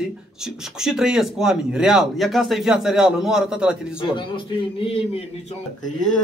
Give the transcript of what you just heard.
Și cu ce trăiesc oamenii, real. Ia că asta e viața reală, nu arătată la televizor. Dar nu știe nimeni, niciun... Că e.